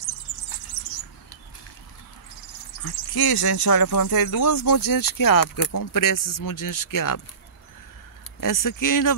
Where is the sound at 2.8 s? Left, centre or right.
Left.